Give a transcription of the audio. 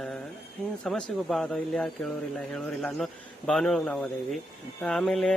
ಹಿಂಗೆ ಸಮಸ್ಯೆಗಳು ಭಾಳ ಅದಾವ. ಇಲ್ಲಿ ಯಾರು ಕೇಳೋರಿಲ್ಲ, ಹೇಳೋರಿಲ್ಲ ಅನ್ನೋ ಭಾವನೆ ಒಳಗೆ ನಾವು ಅದೇವಿ. ಆಮೇಲೆ.